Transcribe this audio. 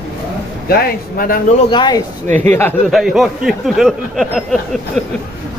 Guys, madang dulu guys. Nih, ya sudah gitu.